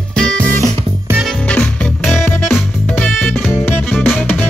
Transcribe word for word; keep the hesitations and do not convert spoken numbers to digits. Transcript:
(no speech)